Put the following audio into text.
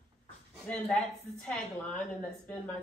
Then that's the tagline, and that's been my